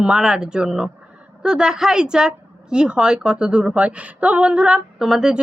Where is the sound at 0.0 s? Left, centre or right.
Centre.